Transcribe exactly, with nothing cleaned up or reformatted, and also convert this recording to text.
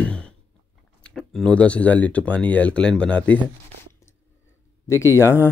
नौ दस हज़ार लीटर पानी एल्कलाइन बनाती है। देखिए यहाँ।